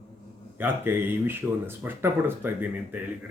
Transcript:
ಯಾಕೆ ಈ ವಿಷಯವನ್ನು ಸ್ಪಷ್ಟಪಡಿಸ್ತಾ ಇದ್ದೀನಿ ಅಂತ ಹೇಳಿದರೆ.